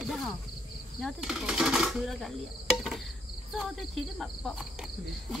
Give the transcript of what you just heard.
Đó hả? Nhớ tới chị bảo cứ là cái liệt. Cho tới thì cái mặt bỏ.